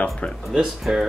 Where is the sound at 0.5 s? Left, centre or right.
Centre.